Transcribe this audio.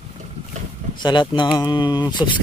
Sa lahat ng subscriber.